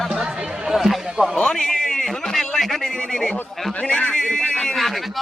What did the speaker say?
อ๋อ นี่ มันมาเล่นไล่กัน นี่ นี่ นี่